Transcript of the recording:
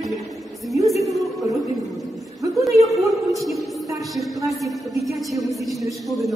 З мюзиклу «Робін Гуд». Виконує хор учнів старших класів дитячої музичної школи.